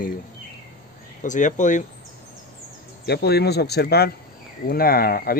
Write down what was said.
Entonces ya pudimos observar una